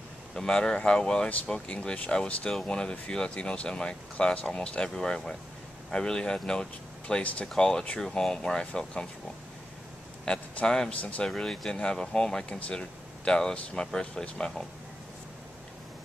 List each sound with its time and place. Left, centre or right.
0.3 s speech: centre
10.2 s speech: centre
11.0 s speech: left
11.2 s speech: centre
12.4 s speech: left
12.7 s a sound: centre
13.4 s speech: centre